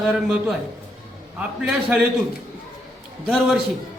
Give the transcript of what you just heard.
साधारण महत्त्व आहे. आपल्या शाळेतून दरवर्षी.